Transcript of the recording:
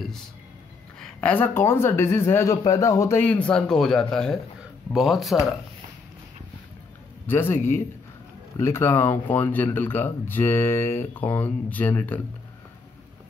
ऐसा कौन सा डिजीज है जो पैदा होते ही इंसान को हो जाता है? बहुत सारा, जैसे कि लिख रहा हूं कॉन्जेनिटल का, जे कॉन्जेनिटल।